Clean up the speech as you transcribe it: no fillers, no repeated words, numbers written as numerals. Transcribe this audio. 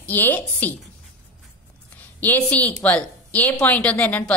AC. AC equal A point வந்து என்னன்னு.